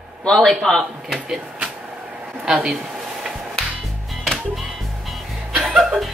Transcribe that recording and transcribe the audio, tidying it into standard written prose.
Lollipop. Okay, it's good. That was easy.